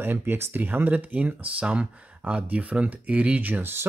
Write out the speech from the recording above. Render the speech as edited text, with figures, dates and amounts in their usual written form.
MPX 300 in some different regions.